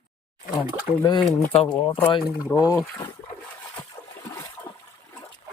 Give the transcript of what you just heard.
అప్పుడే ఇంత వాటర్ అయింది బ్రో.